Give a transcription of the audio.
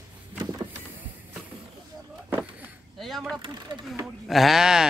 এই আমরা ফুচকা মুরগি। হ্যাঁ।